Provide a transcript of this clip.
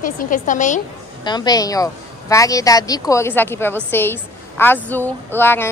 Esse também? Também, ó. Variedade de cores aqui pra vocês. Azul, laranja.